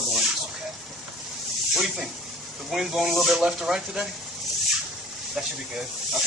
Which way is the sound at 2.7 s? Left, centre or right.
Centre.